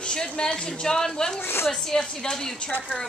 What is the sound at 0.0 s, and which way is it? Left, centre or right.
A woman's voice, centre.